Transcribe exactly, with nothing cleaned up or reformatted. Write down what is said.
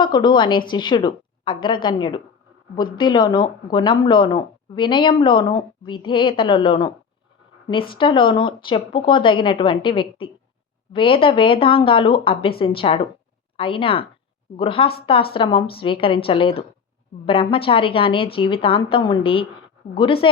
కుడు అనే శిష్యుడు అగ్రగణ్యుడు. బుద్ధిలోనూ గుణంలోనూ వినయంలోనూ విధేయతలలోనూ నిష్ఠలోనూ చెప్పుకోదగినటువంటి వ్యక్తి. వేద వేదాంగాలు అభ్యసించాడు. అయినా గృహస్థాశ్రమం స్వీకరించలేదు. బ్రహ్మచారిగానే జీవితాంతం ఉండి గురుసే.